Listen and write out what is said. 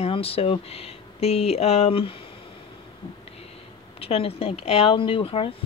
So the I'm trying to think, Al Neuharth.